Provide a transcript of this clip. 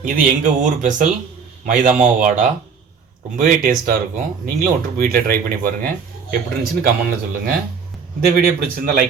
இது எங்கள் ஊர் ஸ்பெஷல் மைதா மாவு வாடா. ரொம்பவே டேஸ்ட்டாக இருக்கும். நீங்களும் ஒரு வீட்டில் ட்ரை பண்ணி பாருங்கள். எப்படி இருந்துச்சுன்னு கமெண்ட்டில் சொல்லுங்கள். இந்த வீடியோ பிடிச்சிருந்தா லைக்.